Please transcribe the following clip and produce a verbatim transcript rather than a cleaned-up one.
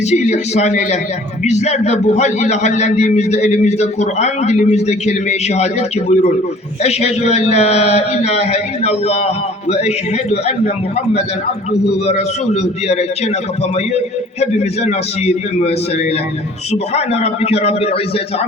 Ile ihsan eyle. Bizler de bu hal ile hallendiğimizde elimizde Kur'an, dilimizde kelime-i şehadet ki buyurun. Eşhedü en la ilahe illallah ve eşhedü enne Muhammeden abduhu ve resuluhu diyerek çene kapamayı hepimize nasip ve müyesser eyle. Subhane rabbike rabbil izzeti.